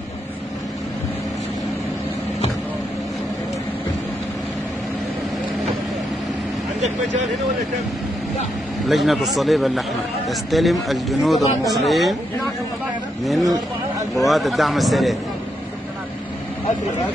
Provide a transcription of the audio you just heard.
عندك مجال هنا ولا كم؟ لجنة الصليب الأحمر تستلم الجنود المصريين من قوات الدعم السريع.